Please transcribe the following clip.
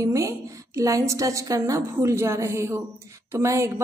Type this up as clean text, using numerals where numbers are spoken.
में lines touch करना भूल जा रहे हो। तो मैं एक बार।